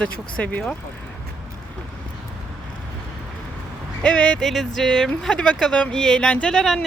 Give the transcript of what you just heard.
De çok seviyor. Evet Elizciğim. Hadi bakalım, iyi eğlenceler anne.